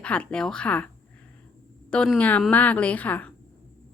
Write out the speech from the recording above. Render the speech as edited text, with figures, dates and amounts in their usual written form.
ผัดแล้วค่ะ ต้นงามมากเลยค่ะ